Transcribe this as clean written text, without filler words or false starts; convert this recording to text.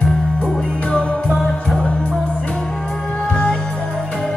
우리 엄마 젊었을 때.